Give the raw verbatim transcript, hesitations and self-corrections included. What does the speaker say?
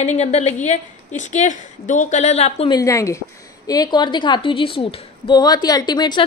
Lining अंदर लगी है। इसके दो कलर आपको मिल जाएंगे। एक और दिखाती हूँ जी सूट, बहुत ही अल्टीमेट सा।